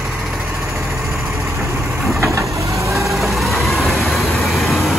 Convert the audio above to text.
(no speech)